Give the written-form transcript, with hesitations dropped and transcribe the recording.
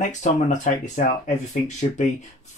Next time when I take this out, everything should be